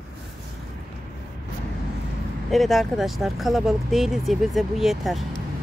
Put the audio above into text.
Evet arkadaşlar, kalabalık değiliz ya, bize bu yeter.